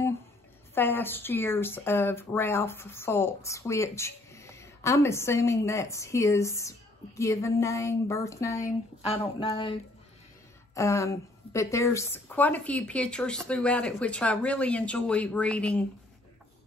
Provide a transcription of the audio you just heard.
Fast Years of Ralph Fults, which I'm assuming that's his given name, birth name. I don't know. But there's quite a few pictures throughout it, which I really enjoy reading.